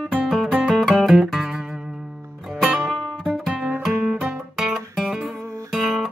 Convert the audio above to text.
(no speech)